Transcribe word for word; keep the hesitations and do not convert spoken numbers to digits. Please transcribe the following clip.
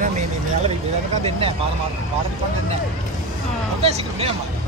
මේ මේ මෙයාලා බෙදාගන්න දෙන්නේ නැහැ. පාර මාරු පාර විකුණන්න දෙන්නේ නැහැ. හොඳයි සිකියුරිටි නෑ අම්මා.